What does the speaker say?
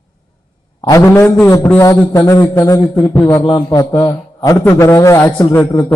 அதுலேருந்து எப்படியாவது திணறி திணறி திருப்பி வரலான்னு பார்த்தா அடுத்த தடவை ஆக்சிலரேட்டர்.